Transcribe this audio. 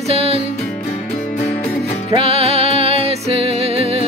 Crisis.